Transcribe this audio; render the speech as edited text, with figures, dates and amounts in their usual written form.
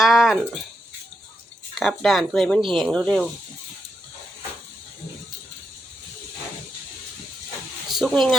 าน กลับด้านเพื่อให้มันแห้งเร็วๆ สุกง่